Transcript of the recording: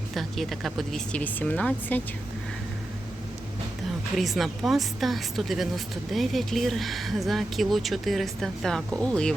Так, є така по 218. Так, різна паста 199 лір за кіло 400. Так, олива.